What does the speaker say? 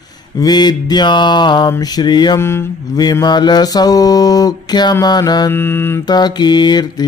विद्यां श्रियं विमलसौख्यमनन्तकीर्ति।